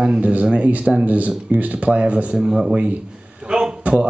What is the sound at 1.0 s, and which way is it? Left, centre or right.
Speech, right.